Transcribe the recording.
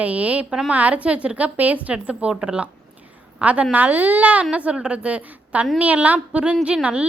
இப்போ நம்ம அரைச்சி வச்சுருக்க பேஸ்ட் எடுத்து போட்டுடலாம். அதை நல்லா என்ன சொல்கிறது, தண்ணியெல்லாம் பிரிஞ்சு நல்லா.